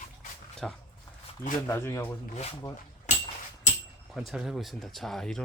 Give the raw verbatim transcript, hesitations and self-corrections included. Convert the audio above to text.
자, 일은 나중에 하고 이제 한번 관찰을 해보겠습니다. 자, 이런.